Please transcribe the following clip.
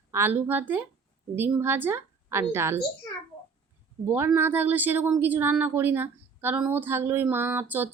আলু ভাতে, ডিম ভাজা আর ডাল। বর না থাকলে সেরকম কিছু রান্না করি না, কারণ ও থাকলে ওই মাছ।